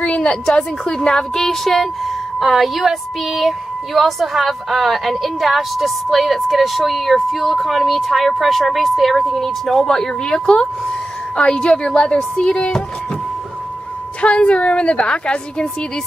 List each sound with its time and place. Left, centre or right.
0.0 s a sound: left
0.9 s a woman's voice: left
10.5 s a woman's voice: left
14.2 s a woman's voice: left